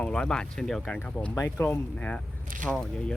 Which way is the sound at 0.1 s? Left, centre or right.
Centre.